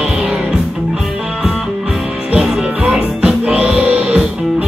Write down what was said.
She gives me first degree.